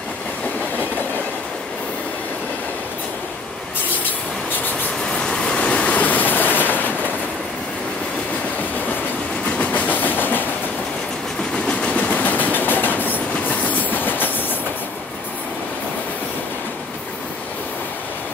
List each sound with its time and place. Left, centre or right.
5.2 s train: centre; by 7.1 s left
9.6 s train: left
11.6 s train: left
12.0 s train: left